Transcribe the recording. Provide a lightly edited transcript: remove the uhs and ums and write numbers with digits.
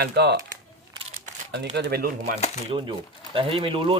อันนี้ก็จะเป็นรุ่นของมันมีรุ่นอยู่ แต่ที่ไม่รู้รุ่น